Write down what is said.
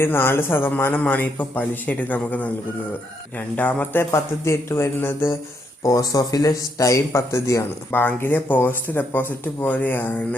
4% ഇപ്പോൾ പലിശയായിട്ട് നമുക്ക് നൽകുന്നത്. രണ്ടാമത്തെ പദ്ധതിയായിട്ട് വരുന്നത് പോസ്റ്റ് ഓഫീസിലെ ടൈം പദ്ധതിയാണ്. ബാങ്കിലെ പോസ്റ്റ് ഡെപ്പോസിറ്റ് പോലെയാണ്.